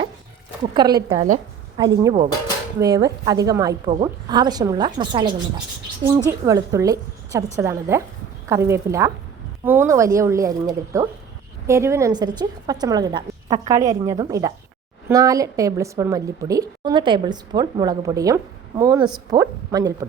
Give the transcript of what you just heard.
കുക്കറിലിട്ടാൽ അലിഞ്ഞു പോകും, വേവ് അധികമായി പോകും. ആവശ്യമുള്ള മസാലകളിടാം. ഇഞ്ചി വെളുത്തുള്ളി ചതച്ചതാണിത്. കറിവേപ്പില, 3 വലിയ ഉള്ളി അരിഞ്ഞതിട്ടു. എരിവിനനുസരിച്ച് പച്ചമുളകിടാം. തക്കാളി അരിഞ്ഞതും ഇടാം. 4 ടേബിൾ സ്പൂൺ മല്ലിപ്പൊടി, 3 ടേബിൾ സ്പൂൺ മുളക് പൊടിയും 3 സ്പൂൺ മഞ്ഞൾപ്പൊടി.